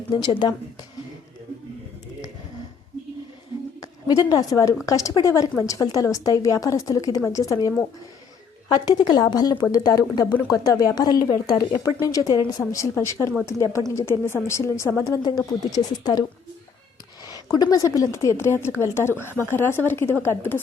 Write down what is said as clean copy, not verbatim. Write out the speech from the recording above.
ప్రయత్నం చేద్దాం. మిథున రాశివారు కష్టపడే వారికి మంచి ఫలితాలు వస్తాయి. వ్యాపారస్తులకు ఇది మంచి సమయము. అత్యధిక లాభాలను పొందుతారు. డబ్బును కొత్త వ్యాపారాలు పెడతారు. ఎప్పటి నుంచో తీరని సమస్యలు పరిష్కారం అవుతుంది. ఎప్పటి నుంచో తీరని సమస్యల నుంచి సమర్థవంతంగా పూర్తి చేసిస్తారు. కుటుంబ సభ్యులంతా తీర్థయాత్రకు వెళ్తారు. మకర రాశి వారికి ఇది ఒక అద్భుత.